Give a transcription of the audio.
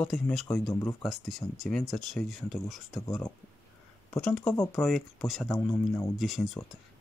Mieszko i Dąbrówka z 1966 roku. Początkowo projekt posiadał nominał 10 zł.